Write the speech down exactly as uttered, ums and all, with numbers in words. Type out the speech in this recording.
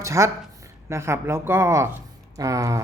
ชัดนะครับ แล้วก็